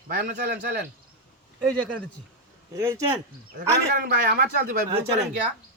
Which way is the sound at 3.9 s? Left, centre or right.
Right.